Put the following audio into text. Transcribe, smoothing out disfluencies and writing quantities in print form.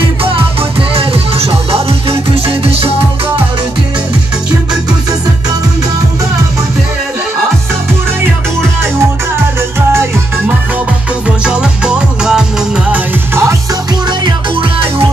Сипап өтер. Шалдар өтер көшеде, шалдар өтер, кемпір көрсе, сақалын талдап өтер. Аса қурай, апурай, одарғай, махаббаттың соншалық болғанын ай. Аса қурай, апурай.